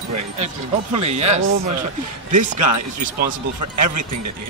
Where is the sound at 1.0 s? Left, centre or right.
Right.